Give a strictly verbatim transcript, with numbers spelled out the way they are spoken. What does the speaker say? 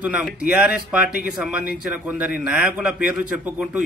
TRS పార్టీకి సంబంధించిన కొందరి నాయకుల పేర్లు చెప్పుకుంటూ.